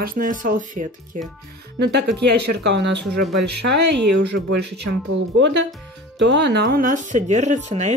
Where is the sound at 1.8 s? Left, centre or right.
Right.